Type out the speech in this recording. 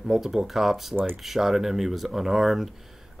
Multiple cops like shot at him. He was unarmed.